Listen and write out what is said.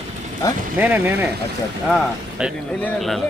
నేనే. అచ్చా. ఇలా.